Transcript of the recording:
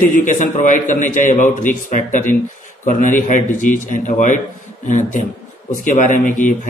Education provide करनी चाहिए about risk factor in coronary heart disease and avoid them. उसके बारे में कि।